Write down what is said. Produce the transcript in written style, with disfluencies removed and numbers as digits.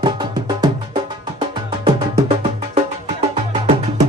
(no speech)